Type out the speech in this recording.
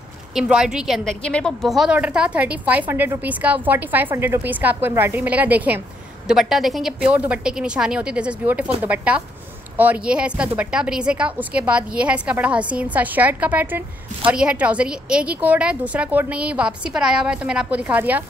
Embroidery के अंदर। ये मेरे पास बहुत ऑर्डर था, 3500 रुपीज़ का, 4500 रुपीज़ का आपको एम्ब्रॉयडरी मिलेगा। देखें दुपट्टा, देखेंगे प्योर दुपट्टे की निशानी होती है। This is beautiful dupatta. और ये है इसका दुपट्टा ब्रीज़े का। उसके बाद ये है इसका बड़ा हसीन सा शर्ट का पैटर्न और ये है ट्राउज़र। ये एक ही कोड है, दूसरा कोड नहीं है, ये वापसी पर आया हुआ है तो मैंने आपको दिखा दिया।